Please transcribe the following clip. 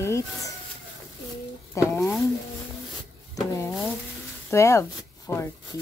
8, 10, 12, 12, 14.